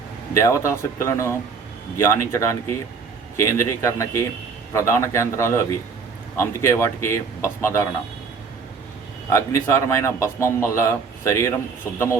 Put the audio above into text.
దేవతాశక్తులను ధ్యానించడానికి, కేంద్రీకరణకి ప్రధాన కేంద్రాలు అవి. అందుకే వాటికి భస్మధారణ. అగ్నిసారమైన భస్మం వల్ల శరీరం శుద్ధమవుతుంది.